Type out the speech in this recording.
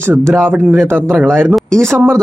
ദ്രാവിഡിന്റെ തന്ത്രങ്ങളായിരുന്നു. ഈ സമ്മർദ്ദം.